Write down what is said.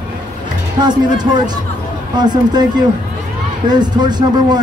Pass me the torch. Awesome, thank you. There's torch number one.